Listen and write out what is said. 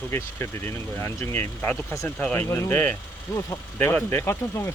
소개시켜 드리는 거예요. 안중님, 나도 카센터가 그러니까 있는데 이거 같은 통에.